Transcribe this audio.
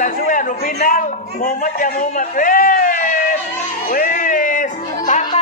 Suwe anu final, mumet ya mumet. Wes. Wes. Tata.